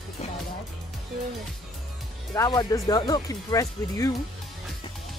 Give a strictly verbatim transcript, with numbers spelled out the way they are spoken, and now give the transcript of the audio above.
That one does not look impressed with you.